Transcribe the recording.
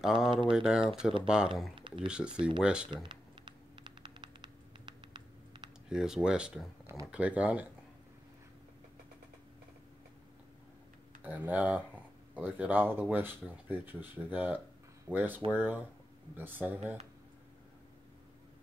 All the way down to the bottom, you should see Western. Here's Western. I'm gonna click on it. And now look at all the Western pictures. You got Westworld, the sun.